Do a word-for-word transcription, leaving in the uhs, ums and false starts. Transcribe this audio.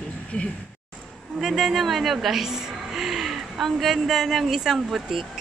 Ang ganda ng ano, guys. Ang ganda ng isang boutique.